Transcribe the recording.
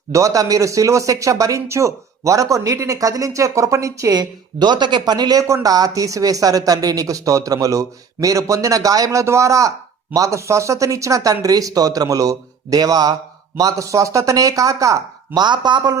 దోత మీరు సిలువ శిక్ష భరించు వరకు నీటిని కదిలించే కృపనిచ్చి దోతకి పని లేకుండా తీసివేశారు తండ్రి, నీకు స్తోత్రములు. మీరు పొందిన గాయముల ద్వారా మాకు స్వస్థతనిచ్చిన తండ్రి స్తోత్రములు. దేవా, మాకు స్వస్థతనే కాక మా పాపముల